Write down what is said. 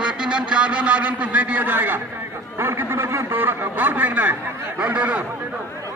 यकीनन 4 run 8 run कुछ नहीं दिया जाएगा। बॉल कितनी बची? 2 बॉल फेंकना है, बॉल दे दो।